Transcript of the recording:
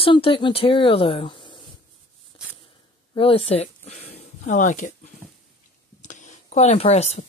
Some thick material though. Really thick. I like it. Quite impressed with